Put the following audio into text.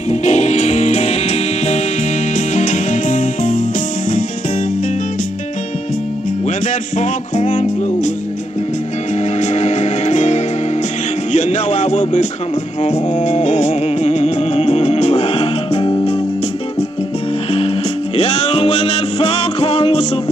When that foghorn blows, you know I will be coming home. Yeah, and when that foghorn whistle.